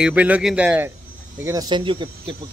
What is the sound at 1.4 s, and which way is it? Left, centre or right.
Speech, centre.